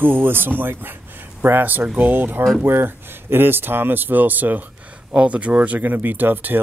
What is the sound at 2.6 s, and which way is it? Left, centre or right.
Speech, right.